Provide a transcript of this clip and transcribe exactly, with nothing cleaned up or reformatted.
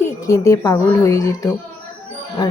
কেঁদে পাগল হয়ে যেত। আর।